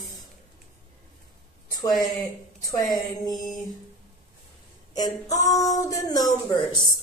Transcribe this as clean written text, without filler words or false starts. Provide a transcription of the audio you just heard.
20, and all the numbers.